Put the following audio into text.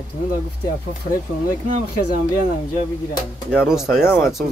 Да гуфти апа фреб мекунам, хезам биянам инҷа бигирам. Я рост ҳаям.